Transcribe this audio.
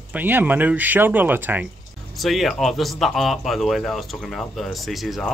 But yeah, my new Shelldweller tank. So yeah, oh, this is the art, by the way, that I was talking about, the CC's art.